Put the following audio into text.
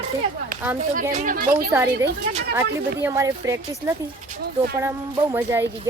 આમ તો ગેમ બહુ સારી રહી. આટલી બધી અમારે પ્રેક્ટિસ નથી તો પણ આમ બહુ મજા આવી ગઈ.